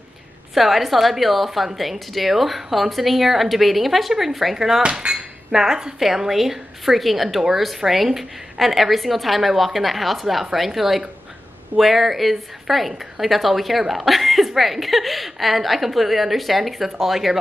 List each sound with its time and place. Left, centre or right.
0.6 s a woman's voice: centre
4.6 s speech: centre
4.9 s dishes: centre
5.9 s a woman's voice: centre